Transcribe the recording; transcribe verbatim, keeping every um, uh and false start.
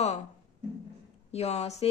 य से।